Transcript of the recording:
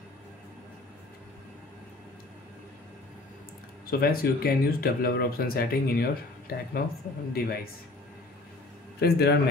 So friends, you can use developer option setting in your Tecno phone device. Friends, there are